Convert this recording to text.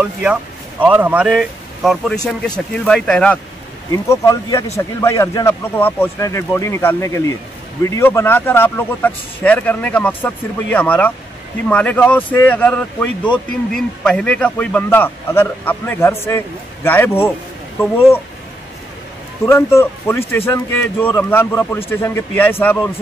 किया और हमारे कॉरपोरेशन के शकील भाई तहराक, इनको कॉल किया कि शकील भाई अर्जेंट अपनों को वहाँ पहुँचना है डेड बॉडी निकालने के लिए। वीडियो बनाकर आप लोगों तक शेयर करने का मकसद सिर्फ ये हमारा कि मालेगांव से अगर कोई 2-3 दिन पहले का कोई बंदा अगर अपने घर से गायब हो तो वो तुरंत पुलिस स्टेशन के जो रमजानपुरा पुलिस स्टेशन के पीआई साहब है उनसे।